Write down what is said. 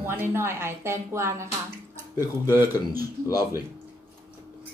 หัวน้อยๆไอแตงกวานะคะ Pickled gherkins, lovely.